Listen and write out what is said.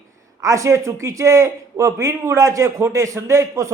असे चुकीचे व बिनबुडाचे खोटे संदेश.